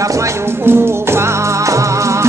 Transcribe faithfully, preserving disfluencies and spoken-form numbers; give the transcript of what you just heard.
ลับมาอยู่คู่ฟ้า